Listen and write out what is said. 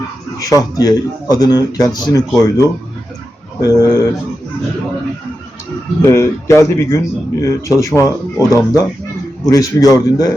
Şah diye adını kendisinin koydu. Geldi bir gün çalışma odamda bu resmi gördüğünde.